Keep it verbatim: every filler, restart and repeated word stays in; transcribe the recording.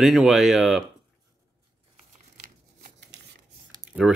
Anyway, uh, there were